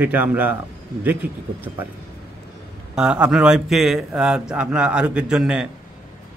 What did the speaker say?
সেটা আমরা দেখি কী করতে পারি। আপনার ওয়াইফকে আপনার আরোগ্যের জন্যে।